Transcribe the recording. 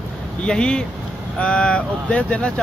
यही उपदेश देना।